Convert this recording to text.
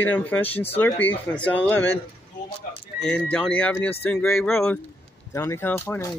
Fresh and Slurpee from 7-Eleven in Downey Avenue, Stingray Road, Downey, California.